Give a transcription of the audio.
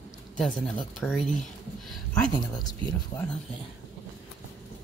Doesn't it look pretty? I think it looks beautiful. I love it.